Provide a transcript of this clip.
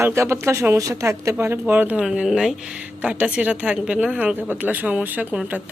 হালকা পাতলা সমস্যা থাকতে পারে, বড় ধরনের নাই, কাটা ছেঁড়া থাকবে না, হালকা পাতলা সমস্যা কোনোটা।